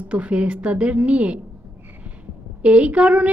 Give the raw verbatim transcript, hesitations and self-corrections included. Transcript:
ফেরেশতাদের নিয়ে। এই কারণে।